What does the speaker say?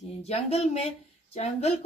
हैं। जंगल में जंगल।